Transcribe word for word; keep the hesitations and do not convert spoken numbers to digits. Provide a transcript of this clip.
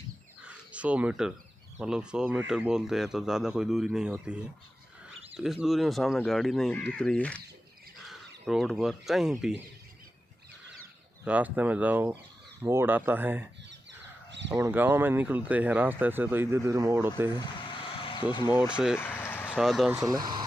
सौ मीटर, मतलब सौ मीटर बोलते हैं तो ज़्यादा कोई दूरी नहीं होती है। तो इस दूरी में सामने गाड़ी नहीं दिख रही है। रोड पर कहीं भी रास्ते में जाओ मोड़ आता है, अपन गांव में निकलते हैं रास्ते से तो इधर उधर मोड़ होते हैं, तो उस मोड़ से सावधान चले।